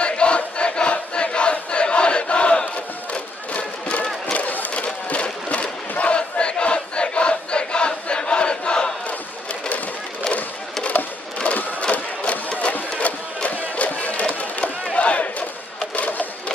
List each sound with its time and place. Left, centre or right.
0.0 s crowd: left
3.5 s a sound: left
10.3 s a sound: left
12.5 s sewing machine: left
13.0 s music: left
15.0 s battle cry: left
16.0 s sewing machine: left